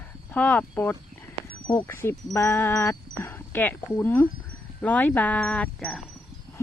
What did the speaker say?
พ่อปลด60 บาท แกะขุน100 บาทจ้ะ